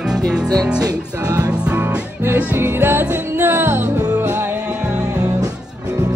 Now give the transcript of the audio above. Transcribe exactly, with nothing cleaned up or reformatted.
Kids and tube socks, but she doesn't know who I am.